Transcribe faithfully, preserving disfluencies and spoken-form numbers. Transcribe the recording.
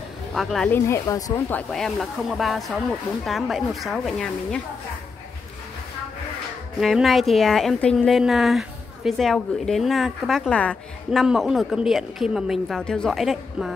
Hoặc là liên hệ vào số điện thoại của em là không ba sáu một bốn tám bảy một sáu cả nhà mình nhé. Ngày hôm nay thì em Thinh lên video gửi đến các bác là năm mẫu nồi cơm điện khi mà mình vào theo dõi đấy mà.